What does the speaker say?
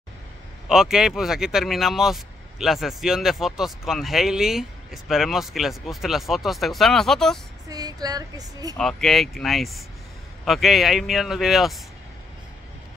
Ok, pues aquí terminamos la sesión de fotos con Hailey. Esperemos que les gusten las fotos. ¿Te gustaron las fotos? Sí, claro que sí. Ok, nice. Ok, ahí miren los videos.